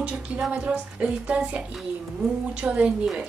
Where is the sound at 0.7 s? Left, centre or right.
Centre.